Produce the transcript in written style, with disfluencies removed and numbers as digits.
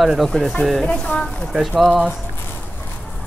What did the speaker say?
R6 です。お願いします。お願いします。